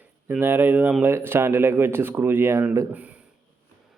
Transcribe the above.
നേരെ ഇത് നമ്മൾ സ്റ്റാൻഡിലേക്ക് വെച്ച് സ്ക്രൂ ചെയ്യാനുണ്ട്.